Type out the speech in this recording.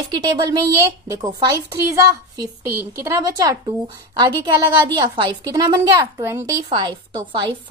की टेबल में ये देखो 5 3 जा 15, कितना बचा 2, आगे क्या लगा दिया 5, कितना बन गया 25, तो 5।